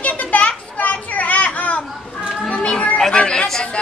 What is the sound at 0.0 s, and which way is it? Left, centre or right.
Children playing, left.